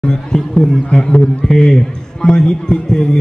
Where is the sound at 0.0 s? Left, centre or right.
Left.